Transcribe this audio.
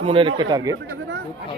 মনের একটা টার্গেট।